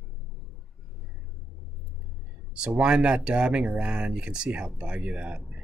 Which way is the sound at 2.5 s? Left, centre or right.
Centre.